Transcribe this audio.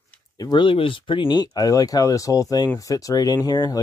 It really was pretty neat. I like how this whole thing fits right in here.